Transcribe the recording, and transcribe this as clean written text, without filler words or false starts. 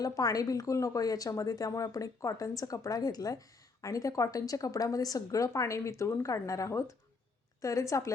पाणी बिलकुल नको याच्यामध्ये, त्यामुळे आपण एक कॉटनचा कपडा घेतला आहे आणि त्या कॉटनच्या कपड्यामध्ये सगळं पाणी वितळून काढणार आहोत, तरच आपल्याला.